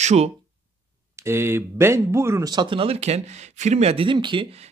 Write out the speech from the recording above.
Şu, ben bu ürünü satın alırken firmaya dedim ki